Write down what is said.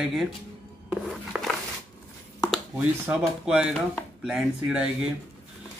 आएंगे, वही सब आपको आएगा, प्लांट सीड आएंगे।